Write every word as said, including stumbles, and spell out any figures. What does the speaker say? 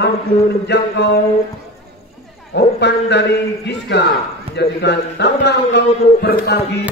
Mampu menjangkau umpan dari Giska, menjadikan tambah angka untuk Pertagi.